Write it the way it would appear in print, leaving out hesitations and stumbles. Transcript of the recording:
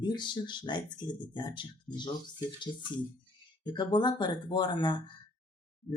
Найбільших шведських дитячих книжок всіх часів, яка була перетворена.